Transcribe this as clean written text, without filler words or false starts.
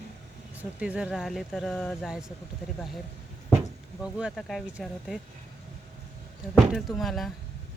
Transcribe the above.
सुट्टी जर राहिली तर जायचं कुठेतरी बाहेर. बघू आता काय विचार होते, तर भेटेल तुम्हाला.